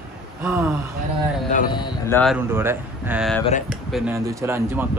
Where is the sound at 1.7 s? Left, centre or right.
Centre.